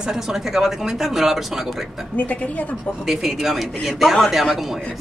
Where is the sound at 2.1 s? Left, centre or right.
Left.